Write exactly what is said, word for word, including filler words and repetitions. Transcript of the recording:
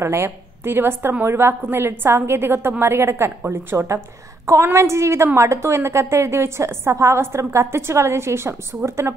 പ്രണയം. തിരുവസ്ത്രം ഒഴിവാക്കുന്നതിലെ സാങ്കേതികത്വം മറികടക്കാൻ ഒളിച്ചോട്ടം. കോൺവെന്റ് ജീവിതം മടുത്തു എന്ന് കത്തെഴുതി വെച്ച് സഭാവസ്ത്രം കത്തിച്ചു കളഞ്ഞ ശേഷം സുഹൃത്തിനൊപ്പം.